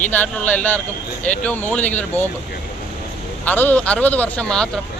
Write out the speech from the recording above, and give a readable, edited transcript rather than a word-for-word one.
ഈ നാട്ടിലുള്ള എല്ലാവർക്കും ഏറ്റവും മുകളിൽ നിൽക്കുന്നൊരു ബോംബ് 60 വർഷം മാത്രം.